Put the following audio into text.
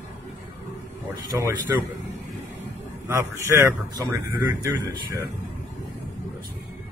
Which is totally stupid. Not for shit, for somebody to do this shit. Just